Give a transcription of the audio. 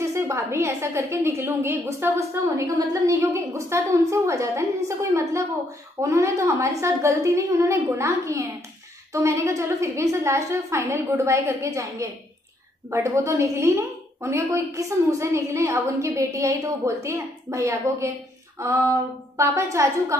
जैसे भाभी ऐसा करके निकलूंगी, गुस्सा गुस्सा होने का मतलब नहीं, क्योंकि गुस्सा तो उनसे हुआ जाता है ना जिनसे कोई मतलब हो। उन्होंने तो हमारे साथ गलती नहीं, उन्होंने गुनाह किए हैं। तो मैंने कहा चलो फिर भी इनसे last final good bye करके जाएंगे, बट वो तो निकली नहीं। उनके कोई किस मुंह से निकले। अब उनकी बेटी आई तो वो बोलती है भैया को के पापा चाचू कहाँ।